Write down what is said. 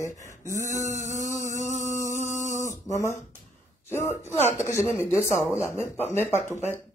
Maman, je que je mets mes 200 euros là, même pas tout,